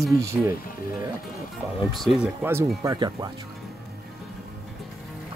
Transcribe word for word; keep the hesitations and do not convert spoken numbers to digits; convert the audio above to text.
Os bichinhos aí. É, falando pra vocês, é quase um parque aquático.